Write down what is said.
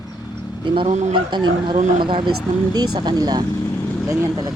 Di marunong magtanim, marunong mag-harvest ng hindi sa kanila. Ganyan talaga.